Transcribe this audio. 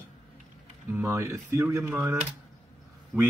My Ethereum miner. We